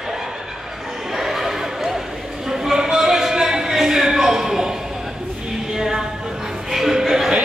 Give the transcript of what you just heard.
Cepet banget neng kene tombok. Iya.